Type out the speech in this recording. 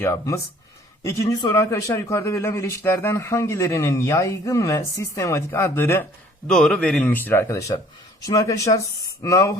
Cevabımız. İkinci soru arkadaşlar, yukarıda verilen bileşiklerden hangilerinin yaygın ve sistematik adları doğru verilmiştir arkadaşlar. Şimdi arkadaşlar,